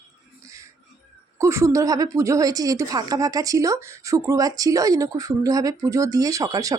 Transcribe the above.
খুব সুন্দরভাবে পুজো হয়েছে, যেহেতু ফাঁকা ফাঁকা ছিল, শুক্রবার ছিল, ওই জন্য খুব সুন্দরভাবে পুজো দিয়ে সকাল সকাল।